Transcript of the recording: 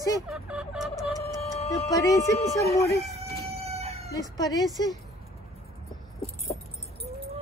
¿Les parece, mis amores? ¿Les parece?